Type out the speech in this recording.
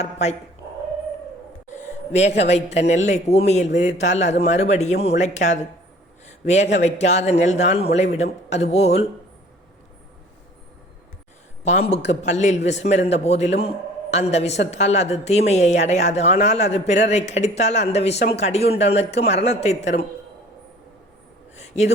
பார்ப்பாய். வேக வைத்த நெல்லை பூமியில் விதைத்தால் அது மறுபடியும் முளைக்காது. வேக வைக்காத நெல்தான் முளைவிடும். அதுபோல் பாம்புக்கு பல்லில் விஷமிருந்த போதிலும் அந்த விஷத்தால் அது தீமையை அடையாது. ஆனால் அது பிறரை கடித்தால் அந்த விஷம் கடியுண்டவனுக்கு மரணத்தை தரும். இது.